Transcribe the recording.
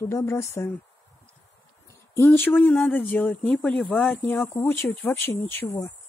Туда бросаем. И ничего не надо делать, ни поливать, ни окучивать, вообще ничего.